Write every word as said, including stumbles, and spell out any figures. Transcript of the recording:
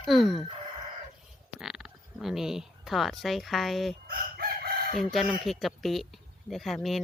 อืม อ่ามื้อนี้ทอดใส่ไข่ กินกับน้ำพริกกะปิเด้อค่ะเม